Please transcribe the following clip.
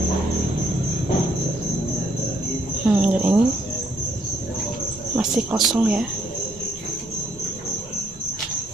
Dan ini masih kosong ya.